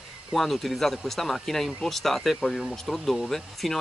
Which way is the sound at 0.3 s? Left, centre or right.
Centre.